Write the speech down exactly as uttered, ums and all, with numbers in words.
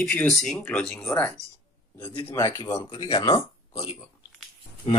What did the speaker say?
If you sing closing your eyes, ଯଦି ତୁମେ ଆଖି ବନ୍ଦ କରି ଗାନ କରିବ।